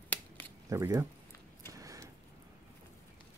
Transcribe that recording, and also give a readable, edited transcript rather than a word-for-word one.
There we go.